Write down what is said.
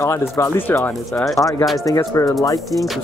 Honest, bro. At least you're honest, all right? All right, guys. Thank you guys for liking,